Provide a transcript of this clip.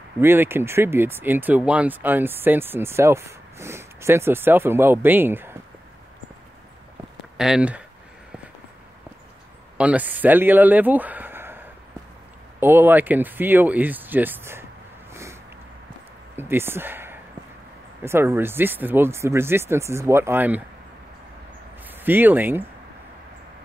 really contributes into one's own sense of self and well-being. And on a cellular level, all I can feel is just this sort of resistance. Well, the resistance is what I'm feeling.